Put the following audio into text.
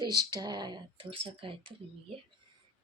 ಇಷ್ಟ ತೋರ್ಸೋಕ್ಕಾಯ್ತು ನಿಮಗೆ.